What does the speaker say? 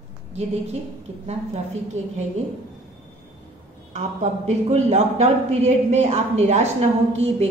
ये देखिए कितना फ्लफी केक है ये। आप अब बिल्कुल लॉकडाउन पीरियड में आप निराश ना हो कि।